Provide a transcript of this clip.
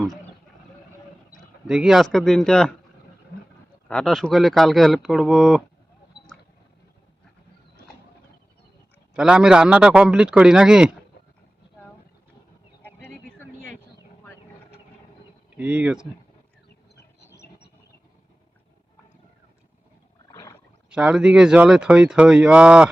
দেখি আজকের দিনটা ঘাটা শুকালে কালকে হেল্প করব। তাহলে আমি রান্নাটা কমপ্লিট করি নাকি? ঠিক আছে। চারিদিকে জলে থই থই। আহ।